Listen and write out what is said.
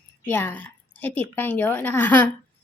อย่าให้ติดแป้งเยอะนะคะ